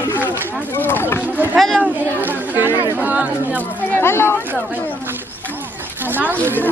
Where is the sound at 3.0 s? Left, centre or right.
Centre.